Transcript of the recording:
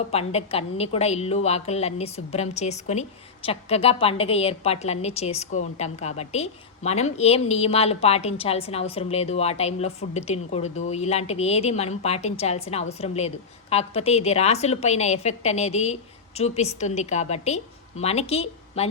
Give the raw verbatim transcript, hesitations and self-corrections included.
పండగ అన్నీ కూడా ఇల్లు వాకళ్ళు అన్నీ శుభ్రం చేసుకొని చక్కగా పండగ ఏర్పాట్లన్నీ చేసుకో ఉంటాం. కాబట్టి మనం ఏం నియమాలు పాటించాల్సిన అవసరం లేదు. ఆ టైంలో ఫుడ్ తినకూడదు, ఇలాంటివి ఏది మనం పాటించాల్సిన అవసరం లేదు. కాకపోతే ఇది రాసుల పైన ఎఫెక్ట్ అనేది చూపిస్తుంది కాబట్టి మనకి.